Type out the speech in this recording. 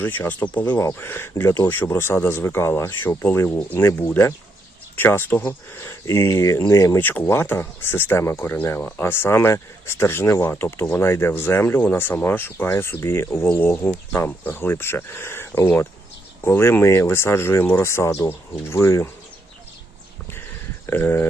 Часто поливав, для того, щоб розсада звикала, що поливу не буде частого, і не мичкувата система коренева, а саме стержнева. Тобто вона йде в землю, вона сама шукає собі вологу там глибше. От. Коли ми висаджуємо розсаду в